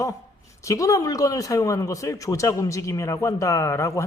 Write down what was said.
기구나 물건을 사용하는 것을 조작 움직임이라고 한다라고.